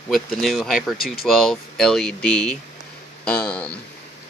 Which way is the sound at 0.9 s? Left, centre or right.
Left.